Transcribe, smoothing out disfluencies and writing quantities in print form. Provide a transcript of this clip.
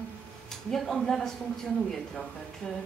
Jak on dla Was funkcjonuje trochę? Czy